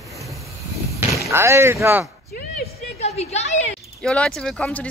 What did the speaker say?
Alter! Tschüss, Digga, wie geil! Jo Leute, willkommen zu diesem